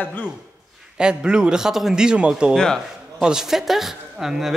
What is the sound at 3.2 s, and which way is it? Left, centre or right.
A man's voice, centre.